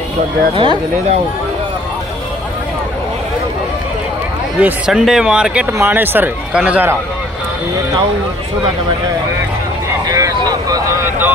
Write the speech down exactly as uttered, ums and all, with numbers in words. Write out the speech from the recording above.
ले जाओ। ये संडे मार्केट मानेसर का नज़ारा। ये ताऊ सुबह का बैठे है।